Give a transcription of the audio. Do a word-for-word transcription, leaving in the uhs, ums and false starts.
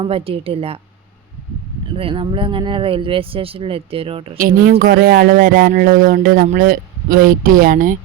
പറ്റിയിട്ടില്ല. നമ്മളങ്ങനെ റെയിൽവേ സ്റ്റേഷനിലെത്തി ഒരു ഓട്ടോ. ഇനിയും കുറേ ആൾ വരാനുള്ളത് കൊണ്ട് നമ്മൾ വെയിറ്റ് ചെയ്യാണ്.